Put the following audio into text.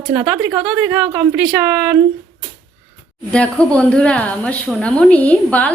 না, তাড়াতাড়ি খাও, তাড়াতাড়ি খাও, কম্পিটিশন। দেখো বন্ধুরা, আমার সোনামণি বাল।